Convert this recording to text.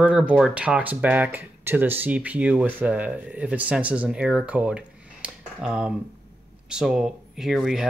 Board talks back to the CPU with if it senses an error code. So here we